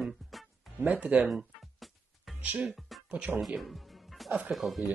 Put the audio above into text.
metrem czy pociągiem. A w Krakowie